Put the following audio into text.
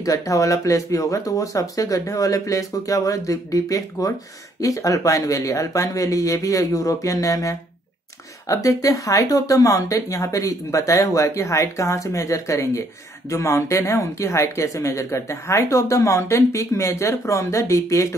गड्ढा वाला प्लेस भी होगा, तो वो सबसे गड्ढे वाले प्लेस को क्या बोला, deepest gorge is Alpine valley. Alpine valley ये भी यूरोपियन नेम है। अब देखते हैं height of the mountain, यहाँ पे बताया हुआ है कि हाइट कहाँ से मेजर करेंगे, जो माउंटेन है उनकी हाइट कैसे मेजर करते हैं। Height of the mountain peak measure from the deepest.